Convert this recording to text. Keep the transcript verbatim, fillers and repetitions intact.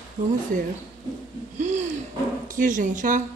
Vamos ver. Aqui, gente, ó.